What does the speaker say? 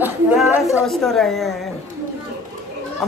हाँ, सोच तो रहे हैं।